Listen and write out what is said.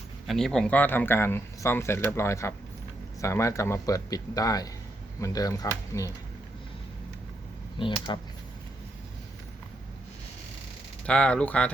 อันนี้ผมก็ทำการซ่อมเสร็จเรียบร้อยครับ สามารถกลับมาเปิดปิดได้เหมือนเดิมครับ นี่ นี่นะครับ ถ้าลูกค้า